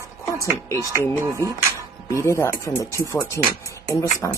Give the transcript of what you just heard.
Quantum HD movie, Beat It Up from the 214. In response.